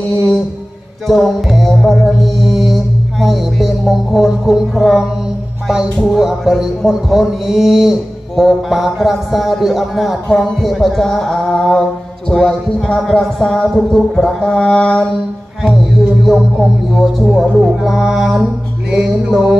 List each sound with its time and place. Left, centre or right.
1.0 s music: centre
12.3 s speech: centre
16.3 s speech: centre